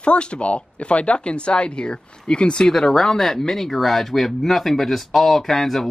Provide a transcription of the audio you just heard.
First of all, if I duck inside here, you can see that around that mini garage, we have nothing but just all kinds of